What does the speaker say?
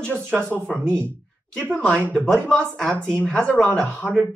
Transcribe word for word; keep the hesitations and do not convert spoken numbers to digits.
Just stressful for me. Keep in mind, the BuddyBoss app team has around a hundred.